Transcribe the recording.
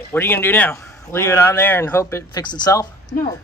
What are you going to do now? Leave it on there and hope it fixes itself? No.